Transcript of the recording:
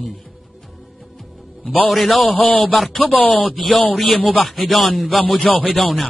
بارالها بر تو باد یاری موحدان و مجاهدانت.